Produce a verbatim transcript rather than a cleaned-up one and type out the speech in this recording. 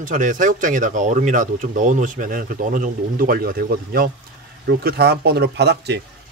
철에 사육장에다가 얼음이라도 좀 넣어 놓으시면은 그래도 어느 정도 온도 관리가 되거든요. 그리고 그 다음번으로 바닥재.